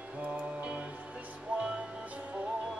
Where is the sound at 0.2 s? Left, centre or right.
Right.